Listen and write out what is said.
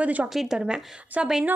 Chocolate தருவேன். So அப்போ என்ன